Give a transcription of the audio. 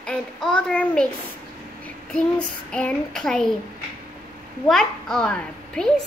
And other mixed things and clay. What are bricks?